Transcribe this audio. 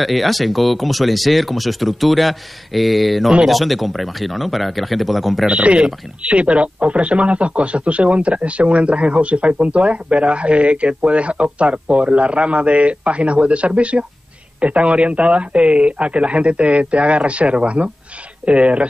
Hacen? ¿Cómo suelen ser? ¿Cómo es su estructura? Normalmente son de compra, imagino, ¿no? Para que la gente pueda comprar a través de la página. Sí, pero ofrecemos las dos cosas. Tú según entras en housify.es verás que puedes optar por la rama de páginas web de servicios que están orientadas a que la gente te haga reservas, ¿no?